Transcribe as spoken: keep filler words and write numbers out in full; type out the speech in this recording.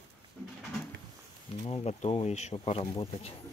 Но готовы еще поработать.